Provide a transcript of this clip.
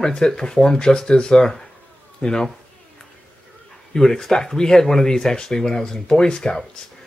It performed just as, you know, you would expect. We had one of these actually when I was in Boy Scouts.